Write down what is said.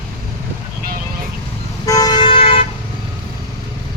(no speech)